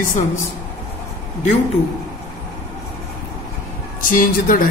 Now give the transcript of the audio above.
Due to change the.